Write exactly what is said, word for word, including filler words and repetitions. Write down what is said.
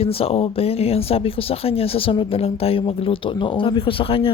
Sa oven. Eh, ang sabi ko sa kanya, sa sunod na lang tayo magluto noon. Sabi ko sa kanya,